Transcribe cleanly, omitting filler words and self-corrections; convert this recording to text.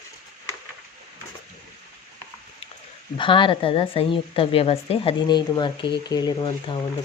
ಭಾರತದ ಸಂಯುಕ್ತ ವ್ಯವಸ್ಥೆ 15 ಮಾರ್ಕಿಗೆ ಕೇಳಿರುವಂತಹ ಒಂದು.